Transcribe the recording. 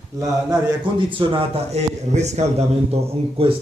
l'aria condizionata e riscaldamento in questo.